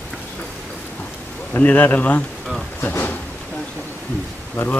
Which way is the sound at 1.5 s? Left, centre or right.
Left.